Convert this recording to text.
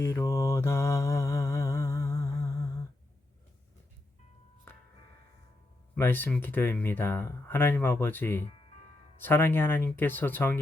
말씀 기도입니다. 하나님 아버지, 사랑의 하나님께서 정의